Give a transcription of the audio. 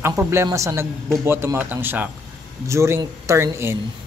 Ang problema sa nagbo-bottom out ang shock during turn in,